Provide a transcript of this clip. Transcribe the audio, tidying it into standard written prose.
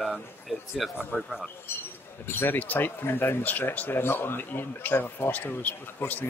it's, yes, I'm very proud. It was very tight coming down the stretch there. Not only Ian, but Trevor Foster was posting.